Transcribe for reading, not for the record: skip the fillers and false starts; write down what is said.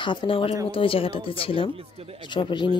Half an আওয়ারের মতো ওই জায়গাটাতে ছিলাম। স্ট্রবেরি।